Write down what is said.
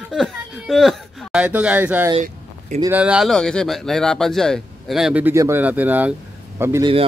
Ito guys ay hindi na nanalo kasi nahirapan siya eh. Eh ngayon bibigyan pa rin natin ng pambili niya.